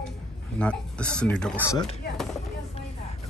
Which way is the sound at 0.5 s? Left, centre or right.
Centre.